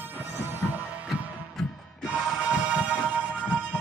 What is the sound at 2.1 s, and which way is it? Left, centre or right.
Music, centre.